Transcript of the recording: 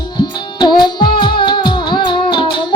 তোমার।